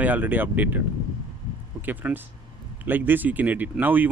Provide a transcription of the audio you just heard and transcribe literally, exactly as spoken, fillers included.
I already updated. Okay friends, like this you can edit. Now you